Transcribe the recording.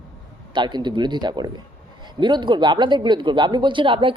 তার কিন্তু বিরোধিতা করবে, বিরোধ করবে, আপনাদের বিরোধ করবে। আপনি বলছেন আপনার।